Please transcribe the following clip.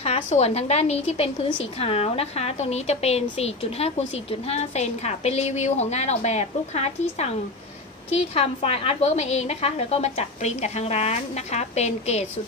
คะส่วนทางด้านนี้ที่เป็นพื้นสีขาวนะคะ ตรงนี้จะเป็น 4.5 คูณ 4.5 เซนค่ะ เป็นรีวิวของงานออกแบบลูกค้าที่สั่ง ที่ทำไฟล์ artwork มาเองนะคะ แล้วก็มาจัดปริ้นกับทางร้านนะคะ เป็นเกรดสุด